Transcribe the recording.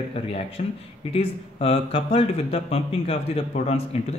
Reaction. It is coupled with the pumping of the protons into the